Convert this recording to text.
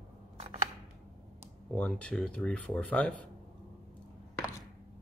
1, 2, 3, 4, 5.